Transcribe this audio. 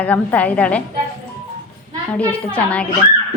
ತಗೊಂತಾ ಇದ್ದಾಳೆ. ನೋಡಿ ಎಷ್ಟು ಚೆನ್ನಾಗಿದೆ.